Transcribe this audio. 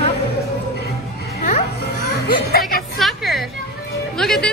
Huh? It's like a sucker. Look at this.